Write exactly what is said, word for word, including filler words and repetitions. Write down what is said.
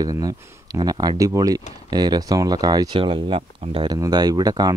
ഇരുന്ന് അങ്ങനെ അടിപൊളി രസമുള്ള കാഴ്ചകളെല്ലാം ഉണ്ടായിരുന്നു. ദാ ഇവിടെ കാണുന്ന.